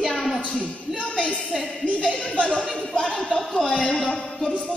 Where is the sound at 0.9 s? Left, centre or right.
Left.